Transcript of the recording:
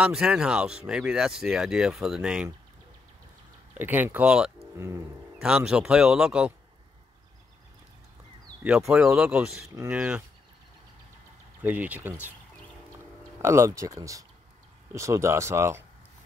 Tom's Hen House. Maybe that's the idea for the name. I can't call it Tom's El Pollo Loco. Yo Pollo Locos. Yeah. Crazy chickens. I love chickens. They're so docile.